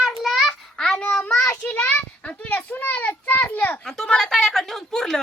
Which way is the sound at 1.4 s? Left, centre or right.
Left.